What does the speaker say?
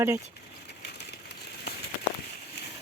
Валять.